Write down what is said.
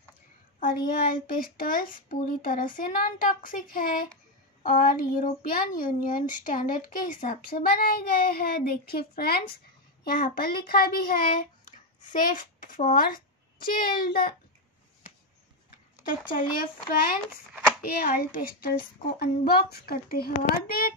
और ये oil pastels पूरी तरह से नॉन टॉक्सिक है और European union standard के हिसाब से बनाए गए हैं। देखिए फ्रेंड्स, यहाँ पर लिखा भी है safe for children. तो चलिए फ्रेंड्स, ये ऑयल पेस्टल्स को अनबॉक्स करते हैं और देख।